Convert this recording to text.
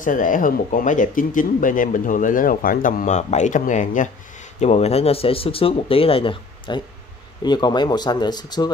Sẽ rẻ hơn một con máy đẹp 99 bên em bình thường lên đến là khoảng tầm 700 ngàn nha. Nhưng mọi người thấy nó sẽ xước xước một tí ở đây nè. Đấy, giống như con máy màu xanh này xước xước.